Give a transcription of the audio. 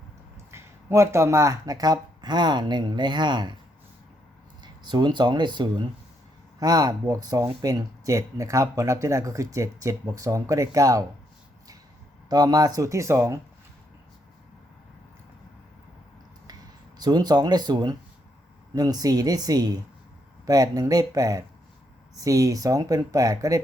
งวดต่อมานะครับ 5 1 ได้ 5 0 2 ได้ 0 5 บวก 2 เป็น 7 นะครับ ผลลัพธ์ที่ได้ก็คือ 7 7 บวก 2 ก็ได้ 9 ต่อมาสูตรที่ 2 0 2 ได้ 0 1 4 ได้ 4 8 1 ได้ 8 4 2 เป็น 8 ก็ได้